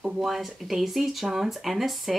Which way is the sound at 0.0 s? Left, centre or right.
Centre.